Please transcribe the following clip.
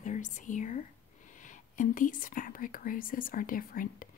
There's here. And these fabric roses are different.